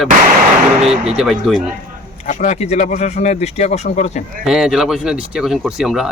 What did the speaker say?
আন্দোলনে যেতে বাধ্য হইব। আপনারা কি জেলা প্রশাসনের দৃষ্টি আকর্ষণ করেছেন? হ্যাঁ, জেলা প্রশাসনের দৃষ্টি আকর্ষণ করছি আমরা।